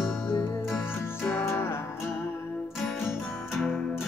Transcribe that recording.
Subside.